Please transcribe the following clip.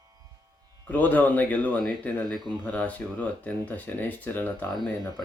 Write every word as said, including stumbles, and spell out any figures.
ಕ್ರೋಧವನ್ನು ಗೆಲ್ಲುವ ನಿಟ್ಟಿನಲ್ಲಿ ಕುಂಭರಾಶಿಯವರು ಅತ್ಯಂತ ಶನೈಶ್ಚರನ ತಾಳ್ಮೆಯನ್ನು.